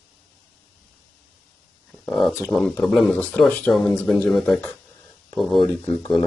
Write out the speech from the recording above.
A, coś mamy problemy z ostrością, więc będziemy tak powoli tylko.